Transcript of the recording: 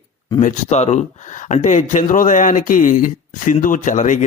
మెచ్చుతారు. అంటే చంద్రోదయానికి సింధువు చెలరేగి.